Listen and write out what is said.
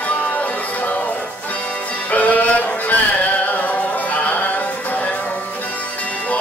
Was lost, but now I'm found.